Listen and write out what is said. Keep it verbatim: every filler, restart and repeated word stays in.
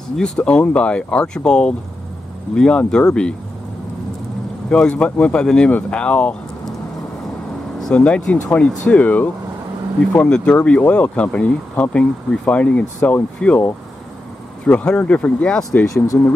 Used to owned by Archibald Leon Derby. He always went by the name of Al. So in nineteen twenty-two, he formed the Derby Oil Company, pumping, refining, and selling fuel through a hundred different gas stations in the